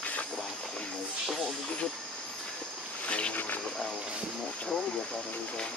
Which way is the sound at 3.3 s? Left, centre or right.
Left.